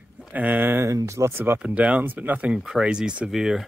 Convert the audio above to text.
And lots of up and downs, but nothing crazy severe.